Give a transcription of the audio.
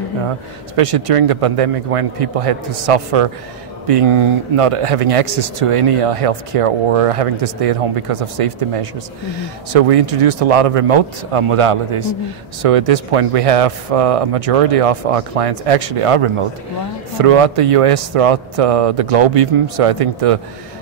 Especially during the pandemic when people had to suffer being not having access to any healthcare or having to stay at home because of safety measures. So we introduced a lot of remote modalities. So at this point we have a majority of our clients actually are remote throughout the US, throughout the globe even. So I think the